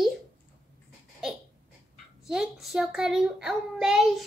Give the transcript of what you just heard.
Gente, o carinho é o mesmo.